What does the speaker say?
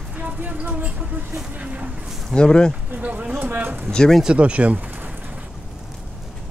Ja pierdolę, co tu się dzieje? Dzień dobry. Dzień dobry, numer. 908.